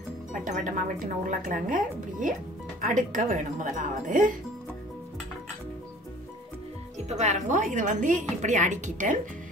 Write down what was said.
வட்ட வட்டமாக வெட்டின உருளைக்கிழங்கு இப்படியே அடுக்க வேணும் முதலாவது. இப்போ பாருங்க, இது வந்து இப்படி அடுக்கிட்டேன்.